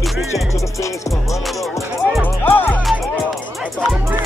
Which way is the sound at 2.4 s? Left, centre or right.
Left.